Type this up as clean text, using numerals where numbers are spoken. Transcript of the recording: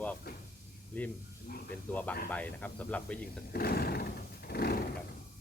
วก ลิ่มเป็นตัวบังใบนะครับสำหรับไว้ยิงสกรู ครับ